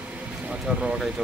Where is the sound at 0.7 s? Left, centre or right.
Centre.